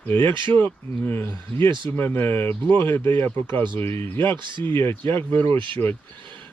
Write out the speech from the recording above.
Якщо є у мене блоги, де я показую, як сіяти, як вирощувати.